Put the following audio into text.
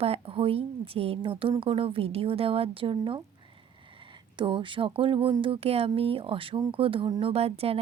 হই যে নতুন কোনো ভিডিও দেওয়ার জন্য। তো সকল বন্ধুকে আমি অসংখ্য ধন্যবাদ জানাই।